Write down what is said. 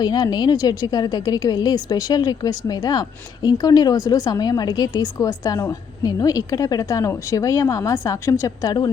అయినా నేను జడ్జి గారి దగ్గరికి వెళ్ళి స్పెషల్ రిక్వెస్ట్ మీద ఇంకొన్ని రోజులు సమయం అడిగి తీసుకువస్తాను. నిన్ను ఇక్కడే పెడతాను. శివయ్య మామ సాక్ష్యం చెప్తాడు.